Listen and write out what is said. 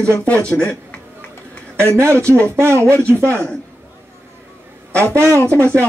Unfortunate. And now that you are found, what did you find? I found, somebody say, I